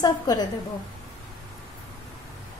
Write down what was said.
Serve করে দেব।